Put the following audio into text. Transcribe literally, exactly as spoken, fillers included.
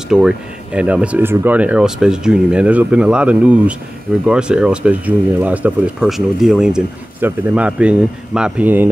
Story, and um, it's, it's regarding Errol Spence Junior Man, there's been a lot of news in regards to Errol Spence Junior, a lot of stuff with his personal dealings and stuff that, in my opinion, my opinion, ain't